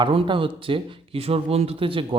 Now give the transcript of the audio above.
কারণটা হচ্ছে কিশোর বন্ধুতে যে।